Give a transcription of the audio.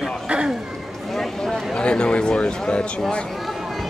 I didn't know he wore his bad shoes.